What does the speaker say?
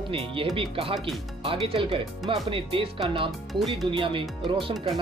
ने यह भी कहा कि आगे चलकर मैं अपने देश का नाम पूरी दुनिया में रोशन करना।